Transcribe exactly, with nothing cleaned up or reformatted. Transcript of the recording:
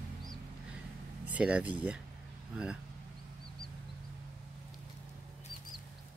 C'est la vie, hein. Voilà.